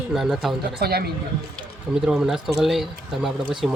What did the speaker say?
ના, નથી આવતા. તો મિત્રો, અમે નાસ્તો કરી લઈએ, તમે આપણે પછી.